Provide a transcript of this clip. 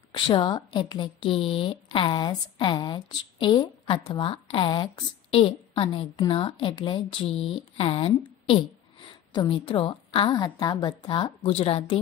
ક્ષ એટલે KSHA અથવા XA અને જ્ઞ એટલે GNA. તો મિત્રો, આ હતા બધા ગુજરાતી.